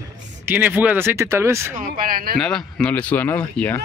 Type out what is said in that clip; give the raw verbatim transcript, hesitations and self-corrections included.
¿Tiene fugas de aceite tal vez? No, para nada. Nada, no le suda nada, ya.